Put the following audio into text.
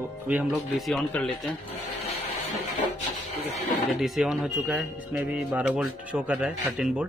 अभी हम लोग डीसी ऑन कर लेते हैं, ठीक है। ये डीसी ऑन हो चुका है, इसमें भी 12 वोल्ट शो कर रहा है, 13 वोल्ट।